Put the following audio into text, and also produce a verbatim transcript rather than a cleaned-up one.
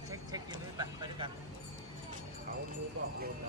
เช็คเช็คอินด้วยไปไปด้วยกัน เขาโทรบอกโยม